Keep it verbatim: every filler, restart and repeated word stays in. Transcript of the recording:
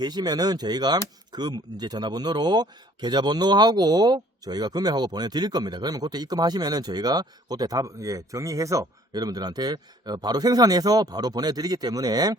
계시면은 저희가 그 이제 전화번호로 계좌번호하고 저희가 금액하고 보내드릴 겁니다. 그러면 그때 입금하시면은 저희가 그때 다 예, 정리해서 여러분들한테 어, 바로 생산해서 바로 보내드리기 때문에.